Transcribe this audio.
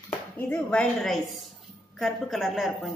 இது wild rice, கருப்பு கலரில் இருக்கும்.